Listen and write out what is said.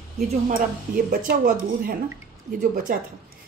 ये जो हमारा ये बचा हुआ दूध है ना, ये जो बचा था,